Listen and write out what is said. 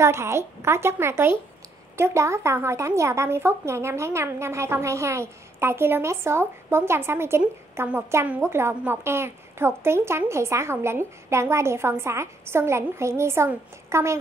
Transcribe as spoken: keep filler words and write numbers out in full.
Cơ thể có chất ma túy. Trước đó, vào hồi tám giờ ba mươi phút ngày năm tháng năm năm hai không hai hai, tại ki lô mét số bốn trăm sáu mươi chín cộng một trăm quốc lộ một A thuộc tuyến tránh thị xã Hồng Lĩnh, đoạn qua địa phận xã Xuân Lĩnh, huyện Nghi Xuân, Công an.